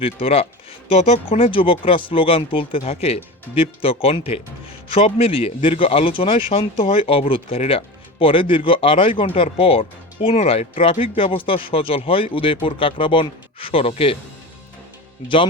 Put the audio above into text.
নেতৃত্বরা। ততক্ষণে যুবকরা স্লোগান তুলতে থাকে দীপ্ত কণ্ঠে। সব মিলিয়ে দীর্ঘ আলোচনায় শান্ত হয় অবরোধকারীরা। পরে দীর্ঘ 2.5 ঘন্টার পর পুনরায় ট্রাফিক ব্যবস্থা সচল হয় উদয়পুর কাকড়াবন সড়কে। জাম।